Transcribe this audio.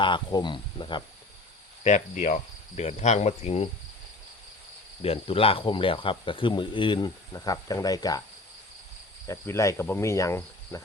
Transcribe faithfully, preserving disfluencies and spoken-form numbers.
าคมนะครับ แป๊บเดียวเดินทางมาถึง เดือนตุลาคมแล้วครับ ก็คือมืออื่นนะครับ จังใดกะ แอดวิไลกับบ่มีหยังนะ